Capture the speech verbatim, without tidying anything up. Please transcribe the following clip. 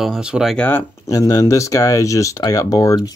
So that's what I got. And then this guy is just, I got bored.